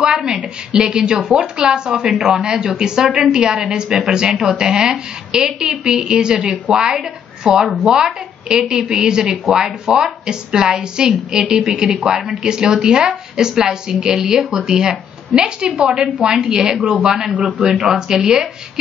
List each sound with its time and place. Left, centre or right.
0.0 s a sound: centre
0.4 s a woman's voice: centre
17.3 s a man's voice: right
17.6 s a woman's voice: centre